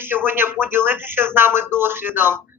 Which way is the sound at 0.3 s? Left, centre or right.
Right.